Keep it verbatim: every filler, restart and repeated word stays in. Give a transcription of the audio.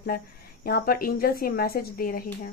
यहाँ पर एंजल्स ये मैसेज दे रहे हैं।